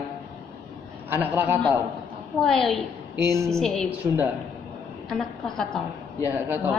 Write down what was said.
Anak Krakatau. Why? In Sunda. Anak Krakatau. Yeah, Krakatau.